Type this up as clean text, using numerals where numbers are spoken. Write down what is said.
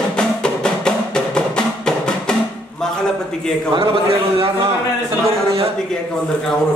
மகளை பத்தி கேட்க மகளை பத்தி கேட்க யாருன்னா? மகளை பத்தி கேட்க வந்திருக்கேன்.